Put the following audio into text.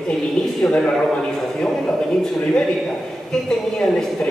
El inicio de la romanización en la península ibérica. ¿Qué tenía el